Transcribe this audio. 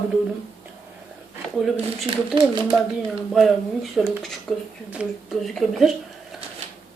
Bir doydum. Öyle bizim çiğ köfte de normal değil yani. Bayağı büyük, şöyle küçük gözükebilir.